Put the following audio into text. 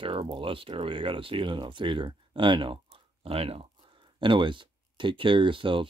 terrible. That's terrible. You got to see it in a theater. I know. I know. Anyways, take care of yourselves.